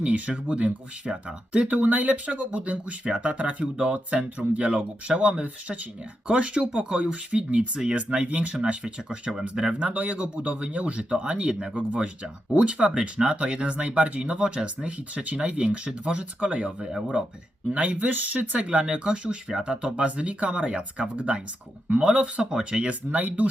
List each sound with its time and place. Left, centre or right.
0.0 s speech: right
1.5 s speech: right
11.9 s speech: right
18.1 s speech: right
18.3 s speech: right
22.9 s speech: right